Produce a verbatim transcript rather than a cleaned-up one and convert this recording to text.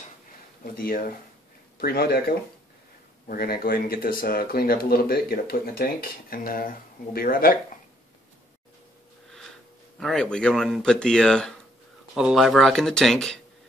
Of the uh, Primo Deco. We're gonna go ahead and get this uh, cleaned up a little bit, get it put in the tank, and uh, we'll be right back. All right, we go and put the uh, all the live rock in the tank.